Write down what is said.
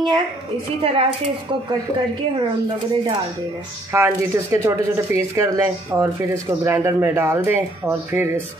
है। इसी तरह से इसको कट करके हम लोगों ने डाल देना है। हाँ जी, तो इसके छोटे छोटे पीस कर लें और फिर इसको ग्राइंडर में डाल दें और फिर इस।